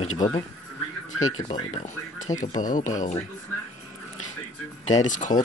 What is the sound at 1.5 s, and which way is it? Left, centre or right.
Speech, left.